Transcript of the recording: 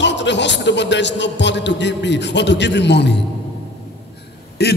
Gone to the hospital, but there is nobody to give me or to give me money.